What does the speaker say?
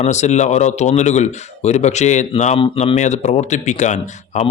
മനസ്സിലുള്ള ഓരോ തോന്നലുകൾ ഒരുപക്ഷേ നമ്മെ അത് പ്രവർത്തിപ്പിക്കാൻ, ആ.